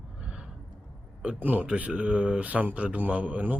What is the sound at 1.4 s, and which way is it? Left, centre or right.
Speech, right.